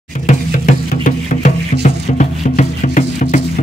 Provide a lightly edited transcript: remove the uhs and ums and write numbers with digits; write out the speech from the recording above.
(no speech)